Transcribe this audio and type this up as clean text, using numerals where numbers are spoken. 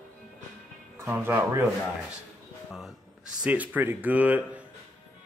Comes out real nice. Sits pretty good.